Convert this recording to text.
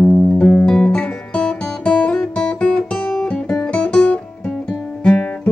(no speech)